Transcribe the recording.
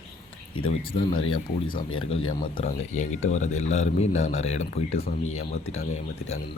இதை வச்சு தான் நிறையா போலி சாமியார்கள் ஏமாத்துறாங்க. என்கிட்ட வர்றது எல்லாருமே நான் நிறைய இடம் போயிட்டு சாமி ஏமாற்றிட்டாங்க ஏமாற்றிட்டாங்கன்னு.